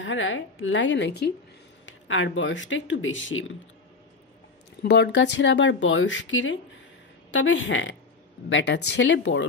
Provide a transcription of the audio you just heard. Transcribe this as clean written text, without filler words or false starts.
চেহারায় লাগে নাকি? আর বয়সটা একটু বেশি। বটগাছের আবার বয়স কিরে? তবে হ্যাঁ, বেটা ছেলে বড়।